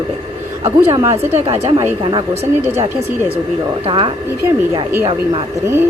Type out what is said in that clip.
ပဲ။အခုကျမှစစ်တပ်ကကျန်းမာရေးကဏ္ဍကိုစနစ်တကျဖျက်ဆီးတယ်ဆိုပြီးတော့ဒါပြည်ဖျက်မီဒီယာ ARV မှာသတင်း